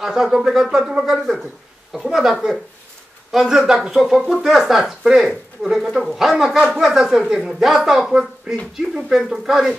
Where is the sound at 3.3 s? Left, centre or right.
Centre.